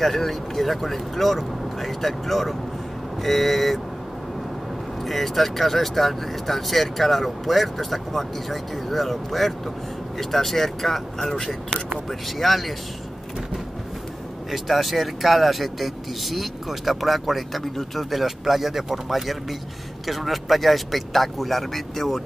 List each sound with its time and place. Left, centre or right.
0.0 s speech: centre
5.0 s speech: centre
14.5 s speech: centre